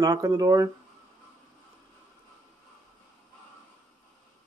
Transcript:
Knock on the door.